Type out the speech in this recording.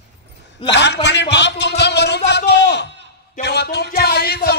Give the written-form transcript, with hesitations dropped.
लहानपणी बाप तुमचा मरून जातो तेव्हा तुमच्या आईचा.